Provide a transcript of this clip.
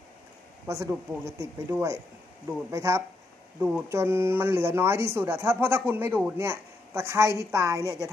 วัสดุปลูกจะติดไปด้วย ดูดไปครับ ดูดจนมันเหลือน้อยที่สุดอะเพราะถ้าคุณไม่ดูดเนี่ยตะไคร่ที่ตายเนี่ยจะ